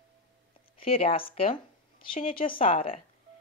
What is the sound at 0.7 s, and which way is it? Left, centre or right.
Speech, left.